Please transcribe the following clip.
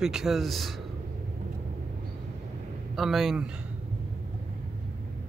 Because, I mean,